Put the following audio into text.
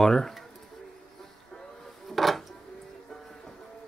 Water.